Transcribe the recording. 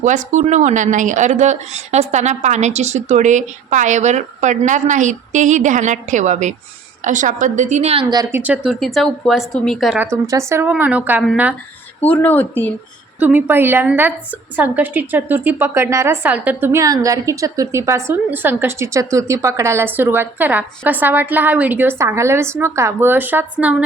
उपवास पूर्ण होणार नाही. अर्ध असताना पाण्याचे शितोडे पायावर पडणार नाहीत, तेही ध्यानात ठेवावे. अशा पद्धतीने अंगारकी चतुर्थीचा उपवास तुम्ही करा, तुमच्या सर्व मनोकामना पूर्ण होतील. तुम्ही पहिल्यांदाच संकष्टी चतुर्थी पकडणार असाल तर तुम्ही अंगारकी चतुर्थीपासून संकष्टी चतुर्थी पकडायला सुरुवात करा. कसा वाटला हा व्हिडिओ सांगायला विसरू नका व अशाच नवनवीन.